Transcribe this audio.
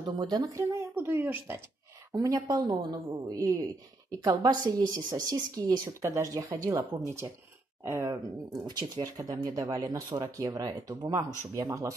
Думаю, да нахрена я буду ее ждать? У меня полно, ну, и колбасы есть, и сосиски есть. Вот когда же я ходила, помните, в четверг, когда мне давали на 40 евро эту бумагу, чтобы я могла.